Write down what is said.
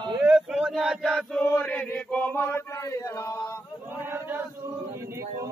सोन्याच्या चोरीने कोमटीला.